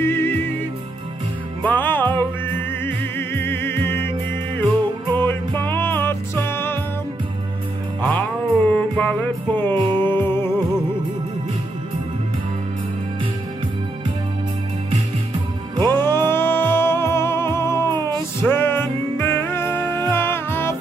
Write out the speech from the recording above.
Malingi o loi mata au malepo. O se mea.